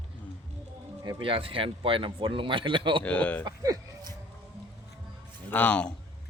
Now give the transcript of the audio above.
ให้พญาแถนปล่อยน้ำฝนลงมาแล้ว เออ อ้าว